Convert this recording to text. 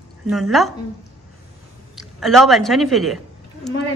नुन ल। ल भन्छ नि फेरि। मलाई।